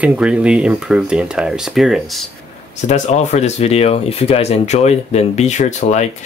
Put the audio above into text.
Can greatly improve the entire experience. So that's all for this video. If you guys enjoyed, then be sure to like,